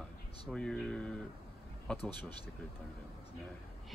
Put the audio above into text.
そういう後押しをしてくれたみたいですね。